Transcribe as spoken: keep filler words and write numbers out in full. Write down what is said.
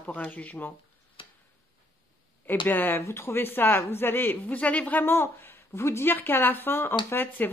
Pour un jugement. Eh bien, vous trouvez ça, vous allez, vous allez vraiment vous dire qu'à la fin, en fait, c'est